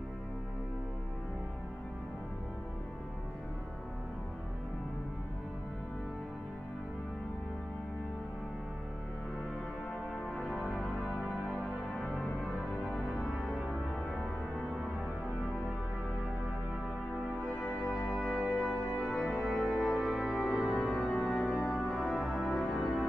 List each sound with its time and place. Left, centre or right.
10.2 s music: centre
12.0 s music: centre
17.8 s music: centre
18.7 s music: left
19.0 s music: centre
20.7 s organ: centre
21.9 s music: centre